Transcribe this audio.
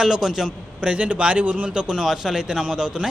కొంచెం ప్రజెంట్ భారీ ఉరుములతో కూడిన వర్షాలు అయితే నమోదవుతున్నాయి.